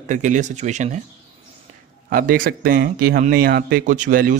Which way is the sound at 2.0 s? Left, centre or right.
Right.